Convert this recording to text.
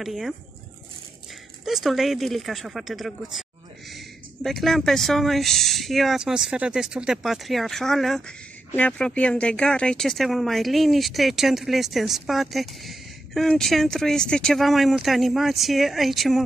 Destul de idilic, așa, foarte drăguț. Beclean pe Someș e o atmosferă destul de patriarhală. Ne apropiem de gară, aici este mult mai liniște, centrul este în spate. În centru este ceva mai multă animație, aici e mult